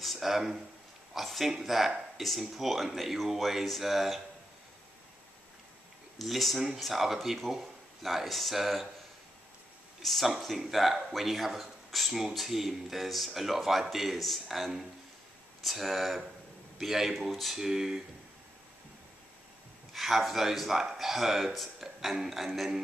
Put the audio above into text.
I think that it's important that you always listen to other people. Like it's something that when you have a small team, there's a lot of ideas, and to be able to have those like heard and then.